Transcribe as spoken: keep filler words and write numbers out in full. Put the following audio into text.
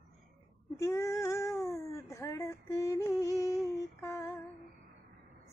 दिल धड़कने का।